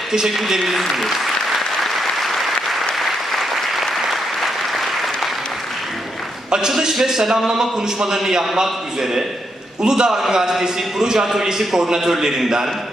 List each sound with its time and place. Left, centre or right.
0.1 s a man's voice: centre
0.7 s speech: centre
1.5 s applause: centre
6.7 s a man's voice: centre